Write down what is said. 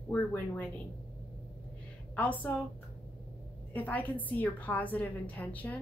We're win-winning. Also, if I can see your positive intention,